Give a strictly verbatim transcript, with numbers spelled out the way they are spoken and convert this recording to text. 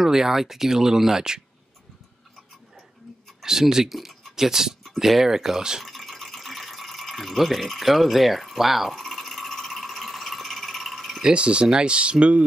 Generally, I like to give it a little nudge. As soon as it gets there, it goes. And look at it go there. Wow. This is a nice smooth.